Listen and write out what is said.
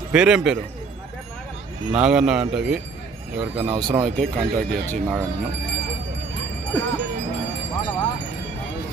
పేరేం పేరు? నాగన్న అంటవి. ఎవరికైనా అవసరం అయితే కాంటాక్ట్ చేయొచ్చు నాగన్నను.